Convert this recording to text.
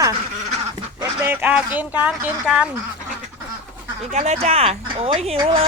เด็กๆอ่ะกินกันกินกัน กินกันเลยจ้า โอ้ยหิวเล